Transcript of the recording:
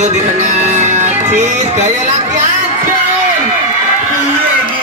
Di tengah, cis, gaya lagi aja.